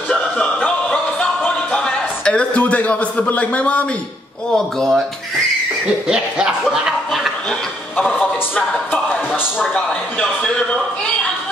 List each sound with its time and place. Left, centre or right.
0.4 s music: left
1.8 s a man's voice: centre
4.6 s speech: centre
6.0 s speech: centre
8.1 s speech: left
9.3 s speech: centre
9.8 s speech: centre